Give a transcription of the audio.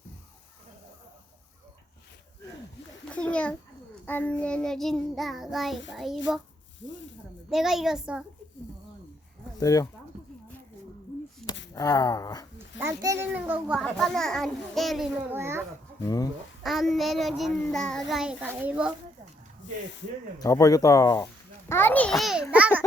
그냥 안 내려진다 가위바위보. 내가 이겼어. 때려. 아. 난 때리는 거고 아빠는 안 때리는 거야. 응. 안 내려진다 가위바위보. 아빠 이겼다. 아니, 난.